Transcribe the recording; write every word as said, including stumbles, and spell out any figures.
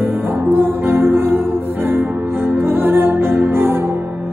Up on the roof and put up a net.